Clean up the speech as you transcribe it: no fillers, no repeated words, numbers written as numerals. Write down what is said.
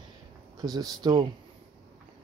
because it's still.